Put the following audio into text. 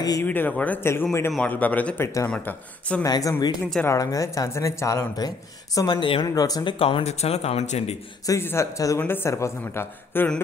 ఈ వీడియోలో కూడా తెలుగు medium model paper అయితే పెట్టానమాట. సో మ్యాక్సిమం వీటి నుంచి రావడం మీద ఛాన్స్ అనేది చాలా ఉంటాయి. సో మన ఏమైనా డౌట్స్ ఉంటే కామెంట్ సెక్షన్లో కామెంట్ చేయండి. సో ఇది చదువుకుంటే సరిపోతుందన్నమాట. సో రెండు.